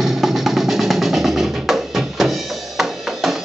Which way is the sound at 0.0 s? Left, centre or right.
Centre.